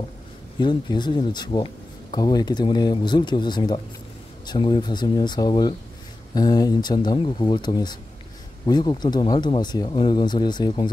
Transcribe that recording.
이런 배수진을 치고 각오했기 때문에 무서울 게 없었습니다. 1980년 4월 인천 남구 구월동에서 우여곡절도 말도 마세요. 어느 건설회사의 공사.